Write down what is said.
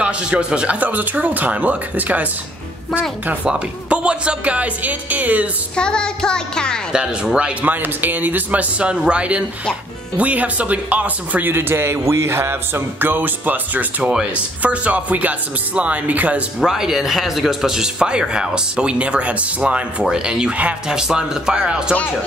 Gosh, it's Ghostbusters. I thought it was a turtle time. Look, this guy's mine. Kind of floppy. But what's up, guys? It is Turbo Toy Time. That is right. My name's Andy. This is my son, Ryden. Yeah. We have something awesome for you today. We have some Ghostbusters toys. First off, we got some slime because Ryden has the Ghostbusters Firehouse, but we never had slime for it. And you have to have slime for the firehouse, don't you?